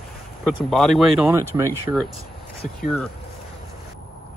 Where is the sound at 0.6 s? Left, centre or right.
Centre.